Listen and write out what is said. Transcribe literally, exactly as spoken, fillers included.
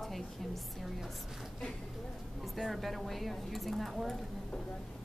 Take him serious. Is there a better way of using that word?